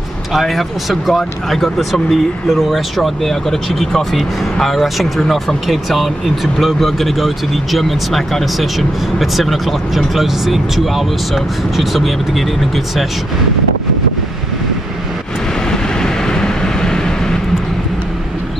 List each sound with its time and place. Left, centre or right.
0.3 s speech: centre
15.7 s vehicle: centre